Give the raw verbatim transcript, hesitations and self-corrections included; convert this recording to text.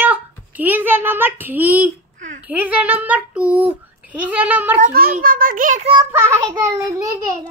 Three से number three, three से number two, three से नंबर थ्री। बाबा के का पाए गले नहीं।